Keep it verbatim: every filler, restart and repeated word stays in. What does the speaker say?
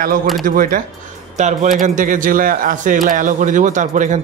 Aloe করে দিব এটা। তারপর এখান থেকে যেগুলো আছে এগুলো অ্যালো করে দিব। তারপর এখান।